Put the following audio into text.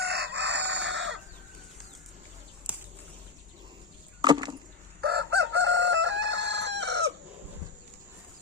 (no speech)